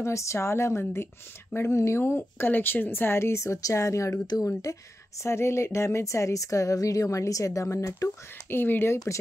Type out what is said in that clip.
Customers చాలామంది madam new collection saris వచ్చాయని అడుగుతూ ఉంటే సరేలే డ్యామేజ్ శారీస్ వీడియో మళ్ళీ చేద్దామన్నట్టు ఈ వీడియో ఇప్పుడు.